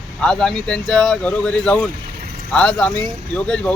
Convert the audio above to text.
आज आम्ही त्यांच्या घरोघरी जाऊन आज आम्ही योगेश भाऊ.